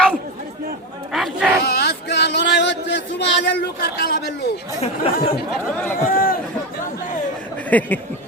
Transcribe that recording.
আজকে লড়াই হচ্ছে সুবালের লোক আর কালামের লোক।